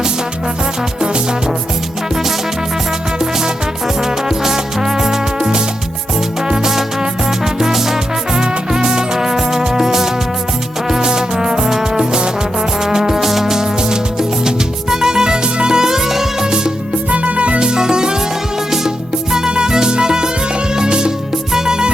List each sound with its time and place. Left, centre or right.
1.0 s music: right
3.2 s music: centre
17.1 s music: right
19.3 s music: centre